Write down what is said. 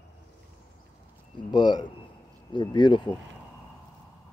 But they're beautiful.